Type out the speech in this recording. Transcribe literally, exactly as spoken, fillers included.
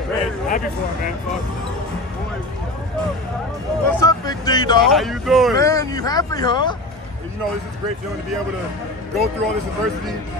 Man, happy for him, man. Fuck. What's up, Big D Dog? How you doing? Man, you happy, huh? You know, this is a great feeling to be able to go through all this adversity.